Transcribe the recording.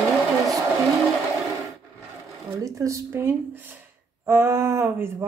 A little spin with